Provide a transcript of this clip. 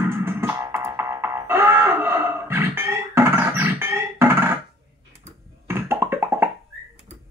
(no speech)